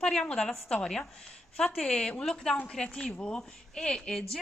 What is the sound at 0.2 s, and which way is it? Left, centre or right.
A woman's voice, centre.